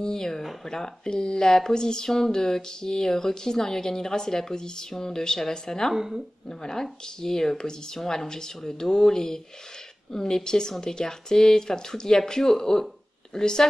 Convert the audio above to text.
Voilà. La position qui est requise dans Yoga Nidra, c'est la position de Shavasana, voilà, qui est position allongée sur le dos, les pieds sont écartés, enfin tout, il n'y a plus le sol.